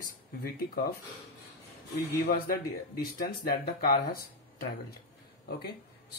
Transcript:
VT curve will give us the distance that the car has traveled. Okay.